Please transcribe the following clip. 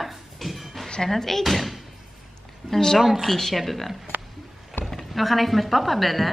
We zijn aan het eten. Een zalmquiche hebben we. We gaan even met papa bellen.